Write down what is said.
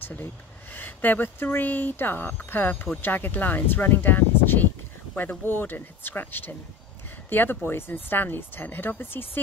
There were three dark purple jagged lines running down his cheek where the warden had scratched him. The other boys in Stanley's tent had obviously seen.